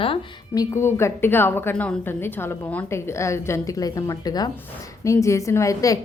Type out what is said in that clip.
మీకు గట్టిగా అవ్వకుండా ఉంటుంది. చాలా బాగుంటాయి జంతికలు అయితే మట్టుగా. నేను చేసినవి అయితే.